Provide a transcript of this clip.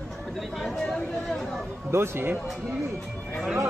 दो चाहिए।